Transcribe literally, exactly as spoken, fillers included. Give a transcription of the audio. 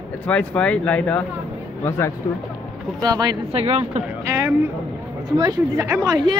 zwei zwei, leider. Was sagst du? Guck da mein Instagram. Ähm, zum Beispiel dieser Emra hier.